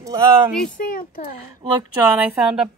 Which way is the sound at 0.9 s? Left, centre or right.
Left.